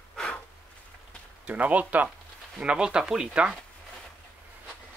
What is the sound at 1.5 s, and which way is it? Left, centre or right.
Speech, right.